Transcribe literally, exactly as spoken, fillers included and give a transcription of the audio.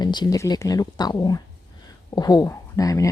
เป็นชิ้นเล็กๆและลูกเต๋า โอ้โห ได้ไหมเนี่ย